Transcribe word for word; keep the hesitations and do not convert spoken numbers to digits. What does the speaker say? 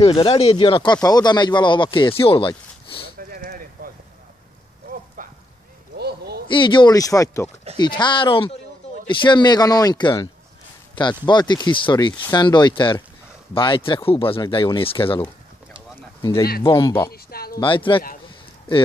Tőled eléd jön, a Kata oda megy valahova, kész. Jól vagy? Így jól is vagytok. Így három, és jön még a Neukölln. Tehát Baltic History, Sterndeuther, Beitrag, hú, bazd meg, de jól néz ki ez a ló. Mint egy bomba. Beitrag.